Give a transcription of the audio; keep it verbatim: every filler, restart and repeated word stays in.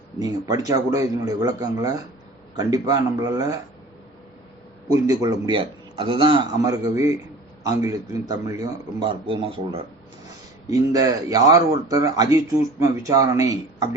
நீங்கள் படித்தா கூட இதனுடைய விளக்கங்களை கண்டிப்பாக நம்மளால் புரிந்து கொள்ள முடியாது. அதுதான் அமரகவி ஆங்கிலத்திலையும் தமிழ்லையும் ரொம்ப அற்புதமாக சொல்கிறார். இந்த யார் ஒருத்தர் அதிசூஷ்ம விசாரணை அப்படி.